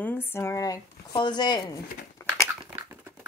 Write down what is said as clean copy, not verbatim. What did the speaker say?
And we're going to close it and